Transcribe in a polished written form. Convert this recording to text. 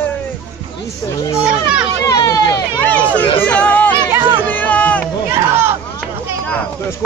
Srbija! Srbija!